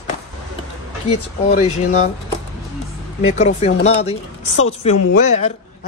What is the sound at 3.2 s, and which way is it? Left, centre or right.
A man's voice, centre.